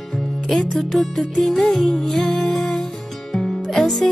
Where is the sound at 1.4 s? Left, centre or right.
Centre.